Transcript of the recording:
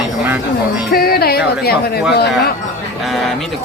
เข้ามาก็ขอให้ คือได้ เจ้าและครอบครัว บ่เตียงบ่ได้พอเนาะ มีแต่